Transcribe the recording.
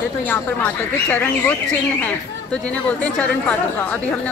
तो यहाँ पर माता के चरण वो चिन्ह हैं, तो जिन्हें बोलते हैं चरण पादुका। अभी हमने।